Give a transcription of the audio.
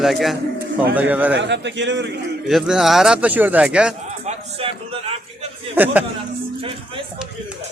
Aka, savdoga baraka. Har hafta kelavering. Har hafta shu yerda, aka. Fatihlar puldan olib keldi, bizga choy qilmaysiz, qo'l kelaveradi.